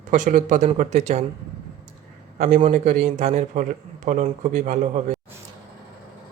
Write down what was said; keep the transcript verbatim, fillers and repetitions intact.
ফসল উৎপাদন করতে চান, আমি মনে করি ধানের ফলন খুবই ভালো হবে।